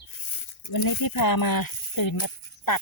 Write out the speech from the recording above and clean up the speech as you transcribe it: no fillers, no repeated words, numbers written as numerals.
วันนี้พี่พามาตื่นมาตัด